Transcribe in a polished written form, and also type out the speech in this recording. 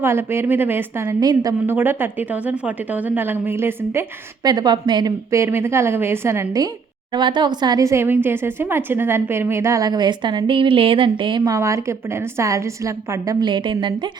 వాళ్ళ పేరు మీద వేస్తానండి. ఇంతకుముందు కూడా 30,000, 40,000 అలాగ మిగిలేసింటే పెద్ద పాప పేరు మీదగా అలాగ వేసానండి. తర్వాత ఒకసారి సేవింగ్ చేసేసి మా చిన్నదాని పేరు మీద అలాగ వేస్తానండి. ఇవి లేదంటే మా వారికి ఎప్పుడైనా శాలరీస్ లాగా పడడం లేట్ అయిందంటే.